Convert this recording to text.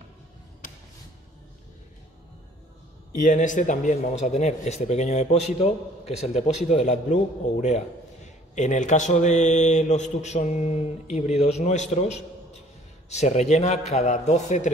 Y en este también vamos a tener este pequeño depósito, que es el depósito del AdBlue o urea. En el caso de los Tucson híbridos nuestros, se rellena cada 12-13